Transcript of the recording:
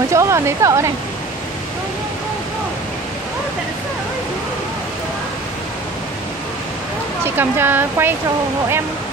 Ở chỗ mà lấy tợ này. Chị cầm cho quay cho hộ em.